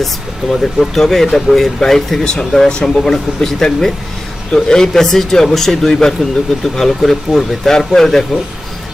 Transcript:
তোমাদের পড়তে হবে। এটা বইয়ের বাইরে থেকে দেওয়ার সম্ভাবনা খুব বেশি থাকবে। তো এই প্যাসেজটি অবশ্যই দুইবার কিন্তু ভালো করে পড়বে। তারপরে দেখো।